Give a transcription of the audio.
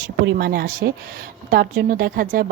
পরিমাণে আসে, তার জন্য দেখা যায়।